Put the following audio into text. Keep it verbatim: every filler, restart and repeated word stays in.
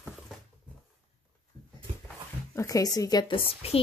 Okay, so you get this piece.